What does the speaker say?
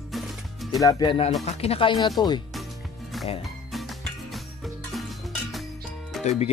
Tilapia na ano, kinakain nga to eh. Ayan. Ito ibigay.